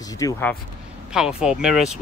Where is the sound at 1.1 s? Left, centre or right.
Centre.